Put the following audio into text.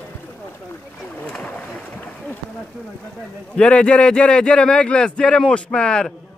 Gyere, gyere, gyere, gyere, meg lesz, gyere most már!